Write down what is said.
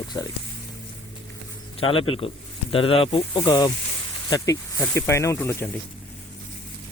ఒకసారి చాలా పిలుకు దాదాపు ఒక 30 పైన ఉంటుండొచ్చండి.